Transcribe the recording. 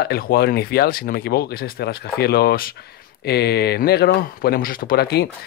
El jugador inicial, si no me equivoco, que es este rascacielos negro. Ponemos esto por aquí.